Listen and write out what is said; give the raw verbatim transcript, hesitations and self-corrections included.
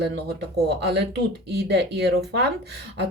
Такого, але тут йде ієрофант, а.